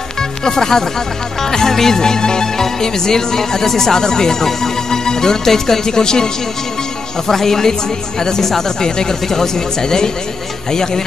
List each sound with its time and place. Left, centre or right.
0.5 s speech: centre